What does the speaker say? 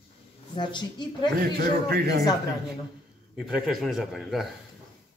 Znači i prekriženo i zabranjeno. I prekriženo i zabranjeno, da.